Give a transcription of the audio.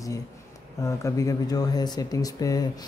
कभी कभी जो है सेटिंग्स पे।